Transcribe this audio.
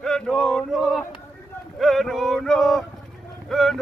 No, no, no, no.